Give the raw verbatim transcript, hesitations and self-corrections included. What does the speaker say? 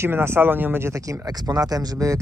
Na salon i on będzie takim eksponatem, żeby